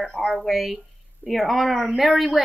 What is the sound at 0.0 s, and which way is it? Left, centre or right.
Speech, centre.